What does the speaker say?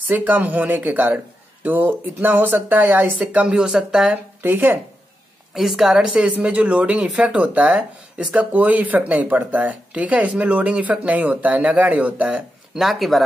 से कम होने के कारण, तो इतना हो सकता है या इससे कम भी हो सकता है, ठीक है। इस कारण से इसमें जो लोडिंग इफेक्ट होता है इसका कोई इफेक्ट नहीं पड़ता है, ठीक है। इसमें लोडिंग इफेक्ट नहीं होता है, नगण्य होता है, ना के बराबर।